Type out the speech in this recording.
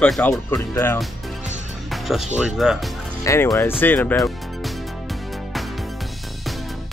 I would have put him down. Just believe that. Anyways, see you in a bit.